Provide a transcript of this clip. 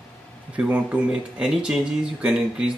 If you want to make any changes, you can increase